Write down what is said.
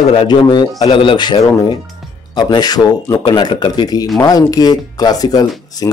राज्यों में, अलग अलग शहरों में अपने शो नुक्कड़ नाटक करती थी। माँ इनकी एक क्लासिकल सिंगर।